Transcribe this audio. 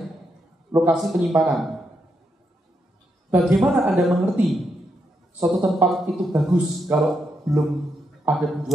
Lokasi penyimpanan. Bagaimana Anda mengerti suatu tempat itu bagus kalau belum ada penjualan?